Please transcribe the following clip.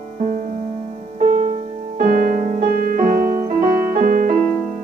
(no speech)